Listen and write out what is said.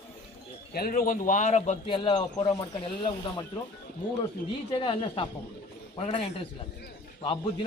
ಎಲ್ಲರೂ ಒಂದು ವಾರ ಭಕ್ತಿ ಎಲ್ಲ ಪೂರ ಮಾಡ್ಕೊಂಡು ಎಲ್ಲ ಊಟ ಮಾಡ್ತಿದ್ರು. 3 ವರ್ಷದಿಂದ ಈಚೆಗೆ ಅಲ್ಲೇ ಸ್ಟಾಪ್ ಮಾಡ್ಬಿಟ್ರು. ಒಳಗಡೆ ಎಂಟ್ರೆನ್ಸ್ ಇಲ್ಲ. ಹಬ್ಬದ ದಿನ.